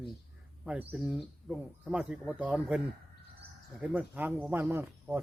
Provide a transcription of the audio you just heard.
มาเป็นลงสมาชิกอบตเพิ่น อยากให้มันหางบประมาณมาก่อ